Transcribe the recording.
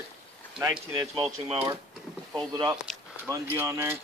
19-inch mulching mower. Fold it up, bungee on there.